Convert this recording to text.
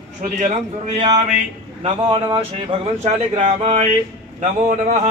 शुद्धिजलं समर्पयामि। नमो नमः श्री भगवान शालिग्रामाय नमो नमः।